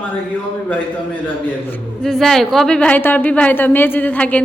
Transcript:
আমার কি অবিবাহিত মেয়েরা বিয়ে করবো? যে যাই হোক, অবিবাহিত আর বিবাহিত মেয়ে যদি থাকেন।